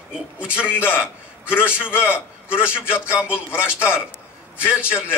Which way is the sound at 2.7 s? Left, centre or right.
Centre.